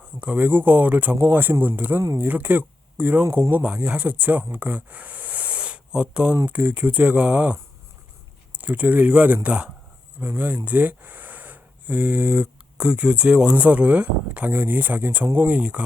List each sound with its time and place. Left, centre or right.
0.2 s speech: right
4.5 s a sound: right
6.5 s speech: right